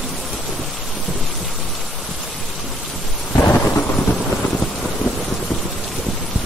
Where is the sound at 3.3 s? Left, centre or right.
Left.